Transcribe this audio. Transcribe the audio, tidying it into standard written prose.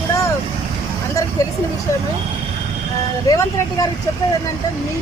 కూడా అందరికి తెలిసిన విషయమే. రేవంత్ రెడ్డి గారికి చెప్పేది ఏంటంటే, మీ